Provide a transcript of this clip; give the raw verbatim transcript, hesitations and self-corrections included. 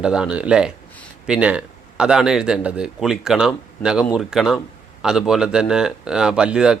താണ് അല്ലേ? പിന്നെ അതാണ് എഴുതേണ്ടത്. കുളിക്കണം, നഖം മുറിക്കണം, അതുപോലെ തന്നെ പല്ല്.